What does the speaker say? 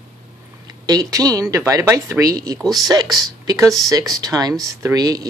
18 divided by 3 equals 6, because 6 times 3